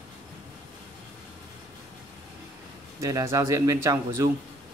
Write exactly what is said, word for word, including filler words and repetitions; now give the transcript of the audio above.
Đây là giao diện bên trong của Zoom.